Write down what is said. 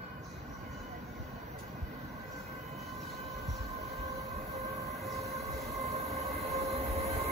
(no speech)